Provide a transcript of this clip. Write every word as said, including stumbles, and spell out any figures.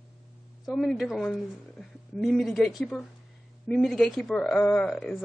So many different ones. Mimi the Gatekeeper. Mimi the Gatekeeper uh, is.